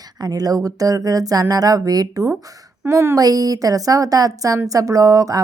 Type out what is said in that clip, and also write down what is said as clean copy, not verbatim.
आणि लवकरच जाणारा वे टू मुंबई. तर असा होता आजचा आमचा ब्लॉग.